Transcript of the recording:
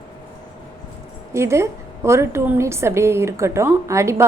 இது ஒரு 2 மினிட்ஸ் அப்படியே இருக்கட்டும்.